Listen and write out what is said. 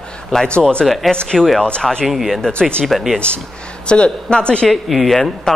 来做这个 SQL 查询语言的最基本练习。那这些语言当。